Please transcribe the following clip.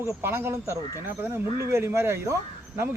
பழங்களும் தரும். ஓகேங்களா? பார்த்தீங்கன்னா முள்ளு வேலி மாதிரி ஆயிரும் நமக்கு.